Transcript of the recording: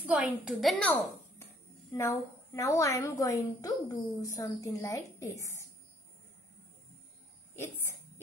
Going to the north. Now I am going to do something like this. It's